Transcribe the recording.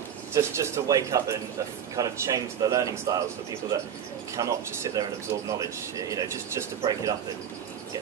Just to wake up and kind of change the learning styles for people that cannot just sit there and absorb knowledge, you know, just to break it up and get